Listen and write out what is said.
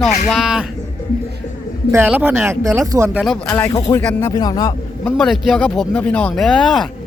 น้องว่า แต่ละแผนกแต่ละส่วนแต่ละอะไรเขาคุยกันนะพี่น้องเนาะมันไม่ได้เกี่ยวกับผมนะพี่น้องเด้อ